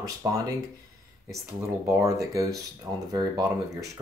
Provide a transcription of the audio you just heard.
Responding. It's the little bar that goes on the very bottom of your screen.